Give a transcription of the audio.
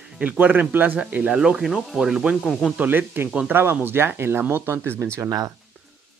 El cual reemplaza el halógeno por el buen conjunto LED que encontrábamos ya en la moto antes mencionada.